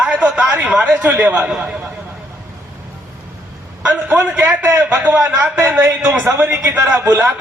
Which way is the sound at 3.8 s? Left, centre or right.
Centre.